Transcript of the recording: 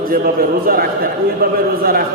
যেভাবে রোজা রাখতেন ওইভাবে রোজা রাখলে।